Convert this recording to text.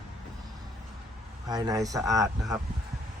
ภายในสะอาดนะครับ